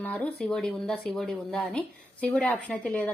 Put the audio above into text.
COD ఉందా, COD ఉందా అని. సిఓడి ఆప్షన్ అయితే.